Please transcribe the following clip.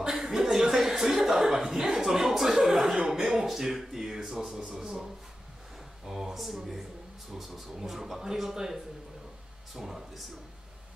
みんな意外とツイッターとかにそのトークセッションの内容をメモしてるっていう。そうそうそうそう。ああ、すげえ。そうそうそう、面白かったです。ありがたいですね、これは。そうなんですよ。